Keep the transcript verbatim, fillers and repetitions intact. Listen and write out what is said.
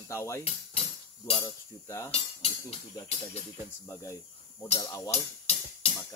Mentawai dua ratus juta itu sudah kita jadikan sebagai modal awal. Maka